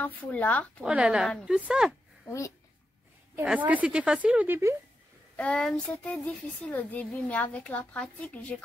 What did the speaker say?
Un foulard pour mon Oh là là, ami. Tout ça? Oui. Et moi, Est-ce que c'était facile au début? C'était difficile au début, mais avec la pratique, j'ai